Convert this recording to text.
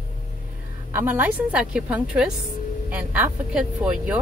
I'm a licensed acupuncturist and advocate for your